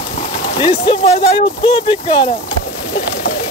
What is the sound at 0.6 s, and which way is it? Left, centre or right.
Speech, left.